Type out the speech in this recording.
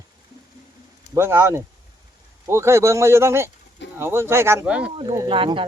เบิ่งเอานี่ ผู้เคยเบิ่งมาอยู่ตรงนี้ เอาเบิ่งใส่กัน ลูกหลานก็